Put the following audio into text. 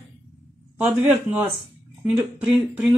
Подверг нас.